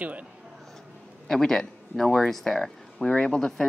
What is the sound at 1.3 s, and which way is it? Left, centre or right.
Speech, centre.